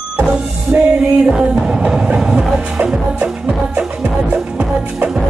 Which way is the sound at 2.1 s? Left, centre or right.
Centre.